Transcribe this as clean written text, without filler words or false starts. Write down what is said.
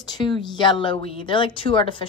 Too yellowy. They're like too artificial.